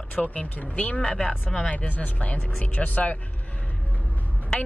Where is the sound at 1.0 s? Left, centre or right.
Centre.